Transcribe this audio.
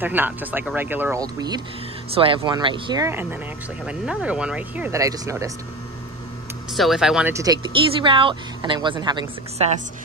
They're not just like a regular old weed. So I have one right here, and then I actually have another one right here that I just noticed. So if I wanted to take the easy route and I wasn't having success